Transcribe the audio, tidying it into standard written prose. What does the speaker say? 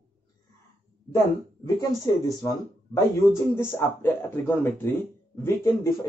Then we can say this one, by using this trigonometry, we can